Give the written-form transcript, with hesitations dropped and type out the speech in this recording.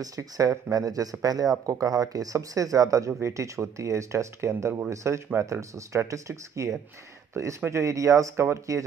है। मैंने जैसे पहले आपको कहा कि सबसे ज़्यादा जो वेटेज होती है इस टेस्ट के अंदर, वो research methods, statistics की है। तो इसमें जो एरियाज़ कवर किए।